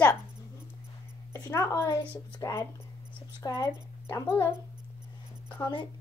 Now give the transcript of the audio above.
So, if you're not already subscribed, subscribe down below, comment.